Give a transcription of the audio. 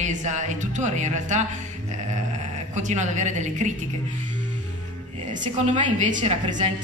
E tuttora in realtà continua ad avere delle critiche. Secondo me invece rappresenta